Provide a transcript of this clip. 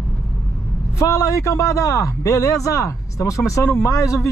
Fala aí, cambada! Beleza? Estamos começando mais um vídeo.